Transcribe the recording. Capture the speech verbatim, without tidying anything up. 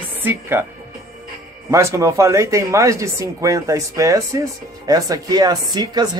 Cica. Mas como eu falei, tem mais de cinquenta espécies. Essa aqui é a Cycas.